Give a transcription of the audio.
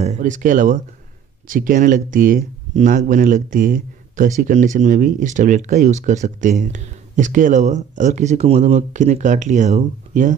है। और इसके अलावा छींकें आने लगती है, नाक बहने लगती है, तो ऐसी कंडीशन में भी इस टैबलेट का यूज़ कर सकते हैं। इसके अलावा अगर किसी को मधुमक्खी ने काट लिया हो या।